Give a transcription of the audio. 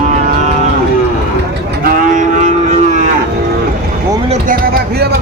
মমিনের দেখা বা ফিরে।